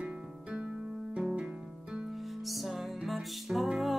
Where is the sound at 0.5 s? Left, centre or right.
Centre.